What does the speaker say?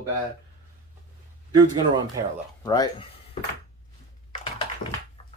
Bad. Dude's gonna run parallel, right?